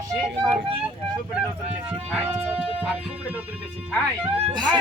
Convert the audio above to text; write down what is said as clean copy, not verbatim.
সুপড়ে নজরে দেশি খায় আর সুপড়ে নজরে দেশি খায়।